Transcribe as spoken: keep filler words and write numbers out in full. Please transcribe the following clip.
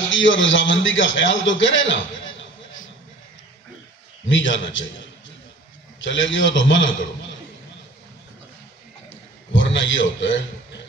और रजामंदी का ख्याल तो करे ना। नहीं जाना चाहिए, चले गए हो तो मना करो, वरना ये होता है।